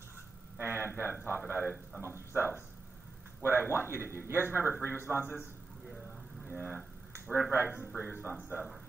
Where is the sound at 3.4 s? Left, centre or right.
Right.